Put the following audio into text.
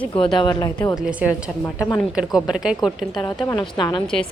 గోదావరిలో అయితే వదిలేసేయచ్చు అనమాట. మనం ఇక్కడ కొబ్బరికాయ కొట్టిన తర్వాత మనం స్నానం చేసి.